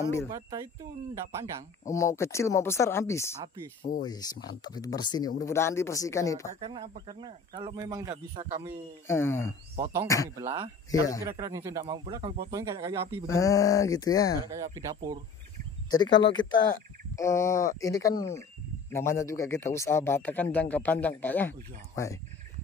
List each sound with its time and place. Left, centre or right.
1.1 s speech: centre
1.9 s a man's voice: centre
6.6 s speech: centre
9.0 s a man's voice: centre
10.4 s speech: centre
10.9 s a man's voice: centre
11.2 s speech: centre
13.3 s a man's voice: centre
14.5 s speech: centre
15.9 s a man's voice: centre